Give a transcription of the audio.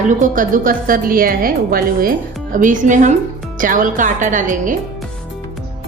आलू को कद्दूकस कर लिया है उबाले हुए। अभी इसमें हम चावल का आटा डालेंगे।